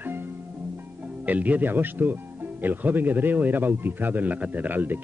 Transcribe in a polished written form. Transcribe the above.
El 10 de agosto, el joven hebreo era bautizado en la Catedral de